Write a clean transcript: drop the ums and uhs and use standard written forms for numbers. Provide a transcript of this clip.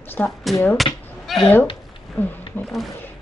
Stop. You. You. Oh my gosh.